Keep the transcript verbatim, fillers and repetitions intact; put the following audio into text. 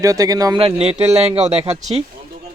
ভিডিওতে কিন্তু আমরা নেটের লেহেঙ্গাও দেখাচ্ছি।